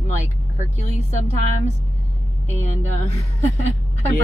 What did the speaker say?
Like Hercules sometimes, and I